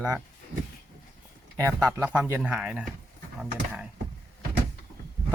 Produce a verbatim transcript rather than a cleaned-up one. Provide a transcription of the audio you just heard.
ละ แอร์ตัดแล้วความเย็นหายนะ ความเย็นหาย